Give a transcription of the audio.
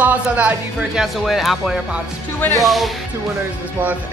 Follow us on the IG for a chance to win Apple AirPods 2 winners. Pro. 2 winners this month.